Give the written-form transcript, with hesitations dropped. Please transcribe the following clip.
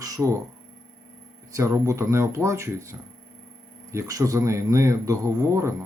Якщо ця робота не оплачується, якщо за неї не договорено,